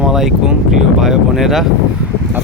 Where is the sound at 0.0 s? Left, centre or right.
Centre.